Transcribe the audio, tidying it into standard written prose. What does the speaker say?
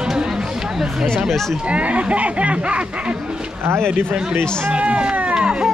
Ɛsan bɛsi. Ayɛ different place.